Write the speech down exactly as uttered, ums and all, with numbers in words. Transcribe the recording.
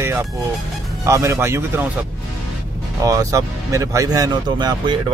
आपको, आप मेरे भाइयों की तरह हो सब, और सब मेरे भाई बहन हो, तो मैं आपको ये।